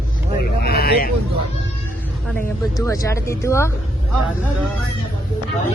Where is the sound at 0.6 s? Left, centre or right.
Left.